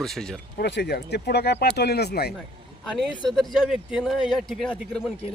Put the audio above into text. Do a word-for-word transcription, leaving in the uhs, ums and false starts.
Procedure. Procedure ते पुढं काय पाठवलेलंच नाही. नाही. आणि सदर ज्या व्यक्तीनं या ठिकाणी अतिक्रमण केलं.